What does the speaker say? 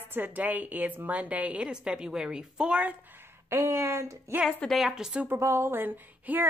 Today is Monday. It is February 4th. And yes, the day after Super Bowl. And here